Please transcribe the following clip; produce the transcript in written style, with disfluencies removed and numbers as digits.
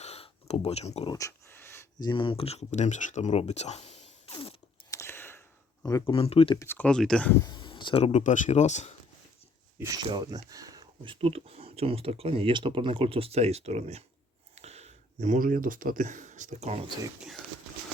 Побачимо, коротше. Знімемо кришку, подивимося, що там робиться. А ви коментуйте, підказуйте. Це роблю перший раз. І ще одне. Ось тут, в цьому стакані, є штопорне кольцо з цієї сторони. Не можу я достати стакан оцей.